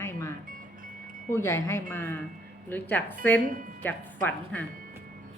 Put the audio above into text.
ให้มา ผู้ใหญ่ให้มา หรือจากเซนส์จากฝันค่ะ